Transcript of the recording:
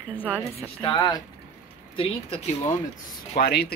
Olha essa A gente tá 30 quilômetros, 40